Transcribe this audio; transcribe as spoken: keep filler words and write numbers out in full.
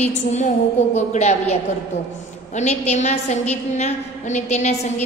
ઝૂમો હોકો ગગડાવ્યા કરતો અને તેમાં સંગીતના અને તેના સંગીત.